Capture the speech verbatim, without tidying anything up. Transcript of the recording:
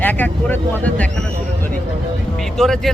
এক এক করে তোমাদের দেখানো শুরু করি। ভিতরে যে।